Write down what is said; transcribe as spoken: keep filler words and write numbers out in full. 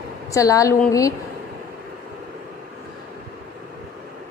चला लूँगी।